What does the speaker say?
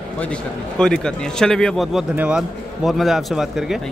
कोई दिक्कत नहीं। कोई दिक्कत नहीं है। चलिए भैया बहुत बहुत धन्यवाद, बहुत मज़ा आया आपसे बात करके।